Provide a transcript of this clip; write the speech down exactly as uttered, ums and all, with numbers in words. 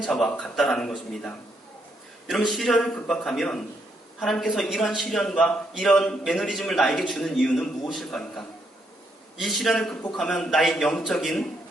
자와 같다라는 것입니다. 여러분, 시련을 극복하면 하나님께서 이런 시련과 이런 매너리즘을 나에게 주는 이유는 무엇일까요? 이 시련을 극복하면 나의 영적인